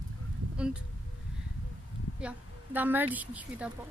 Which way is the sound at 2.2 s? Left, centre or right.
Centre.